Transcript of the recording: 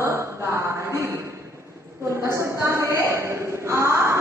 गाडी. कोणता शब्द आहे? आ.